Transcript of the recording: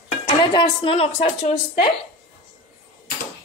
ఎలా చేస్తున్నాను ఒకసారి చూస్తే.